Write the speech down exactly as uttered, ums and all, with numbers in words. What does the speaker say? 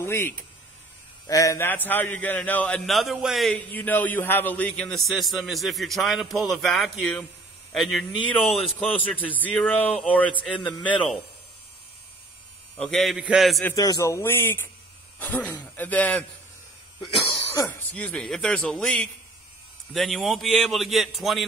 Leak. And that's how you're gonna know. Another way you know you have a leak in the system is if you're trying to pull a vacuum and your needle is closer to zero or it's in the middle. Okay, because if there's a leak, and then, excuse me, if there's a leak, then you won't be able to get twenty.